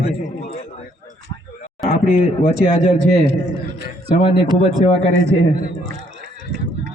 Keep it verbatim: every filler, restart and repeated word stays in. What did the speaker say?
આપણી વચ્ચે હાજર છે, સમાજની ખૂબ જ સેવા કરે છે.